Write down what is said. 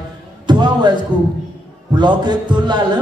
2 hours ku lɔ kek thöl alë.